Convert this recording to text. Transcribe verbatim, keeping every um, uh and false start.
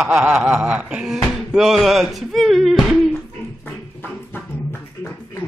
No, that's.